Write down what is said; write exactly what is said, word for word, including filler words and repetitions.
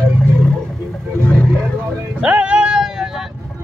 ¡Ey, ey, ey, ey!